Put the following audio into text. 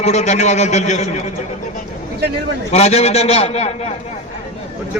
కూడా ధన్యవాదాలు తెలియజేస్తున్నాం. మరి అదేవిధంగా.